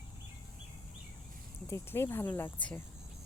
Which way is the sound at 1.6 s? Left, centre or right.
Left.